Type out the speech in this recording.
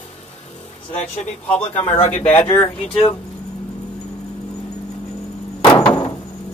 So that should be public on my Rugged Badger YouTube.